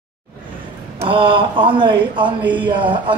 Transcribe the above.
On the